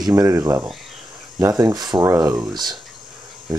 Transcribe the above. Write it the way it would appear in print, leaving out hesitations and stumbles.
Humidity level. Nothing froze. There's